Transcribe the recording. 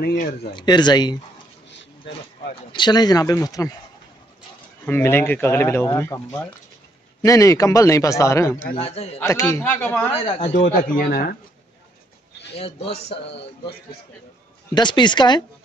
नहीं है, रजाई। ये रजाई। चलें जनाब मोहतरम, हम मिलेंगे अगले व्लॉग में। कंबल। नहीं, कंबल नहीं पासदार, तकिए। दो तकिए ना। 10 पीस का है।